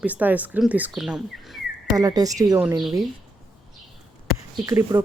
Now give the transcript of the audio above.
పిస్తా ice cream తీసుకున్నాం. చాలా టేస్టీగా ఉన్నింది. ఇక్కడ ఇప్పుడు.